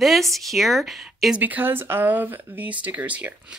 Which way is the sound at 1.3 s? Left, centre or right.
Right.